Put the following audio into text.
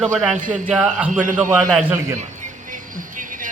ഒപ്പം ഡാൻസ് കളിച്ചാൽ ആ പെണ്ണിന്റെ ഒപ്പം ഡാൻസ് കളിക്കണം.